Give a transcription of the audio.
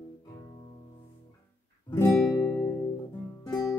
(no speech)